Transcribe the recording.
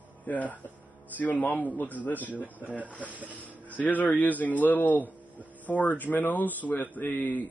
Yeah. See when Mom looks at this, yeah. So here's where we're using little forage minnows with a